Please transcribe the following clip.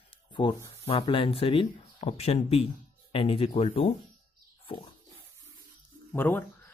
Four. मग आपला answer येईल option B, n is equal to 4, बरोबर.